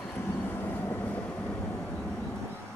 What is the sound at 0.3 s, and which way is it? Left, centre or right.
Vehicle, left.